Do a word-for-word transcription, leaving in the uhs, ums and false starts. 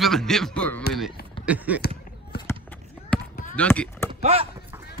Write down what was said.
Feeling it for a minute. Dunk it. Huh?